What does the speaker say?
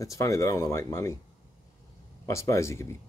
It's funny they don't want to make money. I suppose you could be